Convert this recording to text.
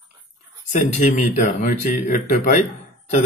Centimetre, 108 pi.